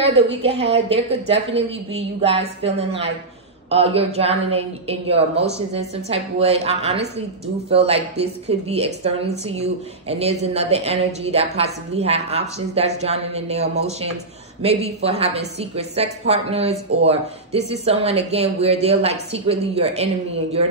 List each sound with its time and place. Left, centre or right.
0.0 s a woman's voice: centre